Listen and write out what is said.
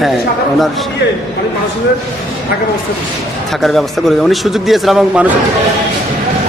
হ্যাঁ, ওনার আমি মানুষের থাকার ব্যবস্থা করছি। থাকার ব্যবস্থা করে উনি সুযোগ দিয়েছেন এবং মানুষ।